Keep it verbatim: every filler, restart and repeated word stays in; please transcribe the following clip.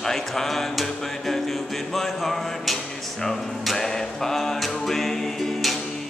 I can't love another when my heart is somewhere far away.